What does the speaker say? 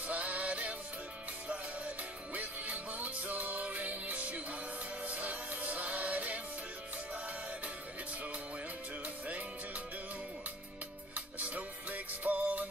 Sliding, slip, sliding, with your boots or in your shoes. Slip, sliding, slip, sliding. It's a winter thing to do. The snowflakes falling.